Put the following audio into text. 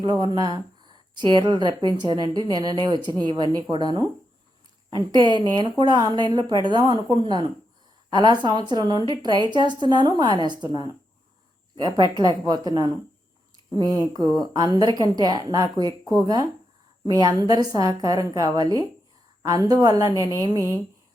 ఉన్న చీరలు రప్పించానండి. నిన్ననే వచ్చినాయి ఇవన్నీ కూడాను. అంటే నేను కూడా ఆన్లైన్లో పెడదాం అనుకుంటున్నాను. అలా సంవత్సరం నుండి ట్రై చేస్తున్నాను, మానేస్తున్నాను, పెట్టలేకపోతున్నాను. మీకు అందరికంటే నాకు ఎక్కువగా మీ అందరి సహకారం కావాలి. అందువల్ల నేనేమి